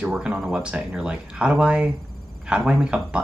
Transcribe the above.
You're working on a website and you're like, how do I make a button?